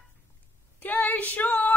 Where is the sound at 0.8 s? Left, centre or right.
Left.